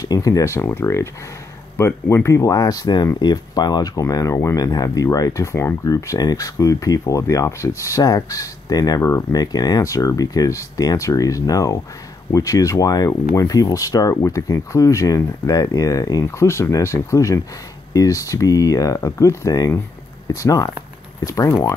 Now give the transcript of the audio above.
Incandescent with rage. But when people ask them if biological men or women have the right to form groups and exclude people of the opposite sex, they never make an answer, because the answer is no. Which is why when people start with the conclusion that inclusiveness, inclusion, is to be a good thing, it's not. It's brainwashing.